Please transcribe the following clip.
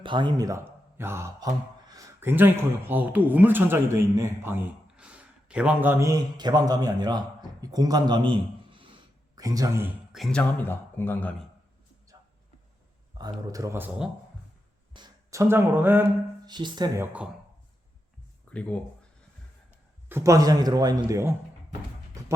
방입니다. 야, 방 굉장히 커요. 아우, 또 우물천장이 돼 있네, 방이. 개방감이 아니라 이 공간감이 굉장히 굉장합니다. 공간감이. 자, 안으로 들어가서 천장으로는 시스템 에어컨 그리고 붙박이장이 들어가 있는데요.